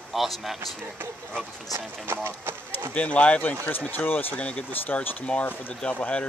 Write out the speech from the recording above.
Awesome atmosphere. We're hoping for the same thing tomorrow. Ben Lively and Chris Matulis are going to get the starts tomorrow for the doubleheader.